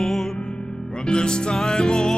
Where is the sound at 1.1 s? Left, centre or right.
Left.